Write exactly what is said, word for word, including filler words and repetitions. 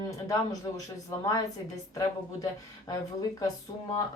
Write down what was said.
Да, можливо, щось зламається і десь треба буде е, велика сума.